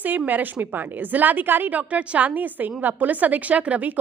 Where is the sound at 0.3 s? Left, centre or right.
Right.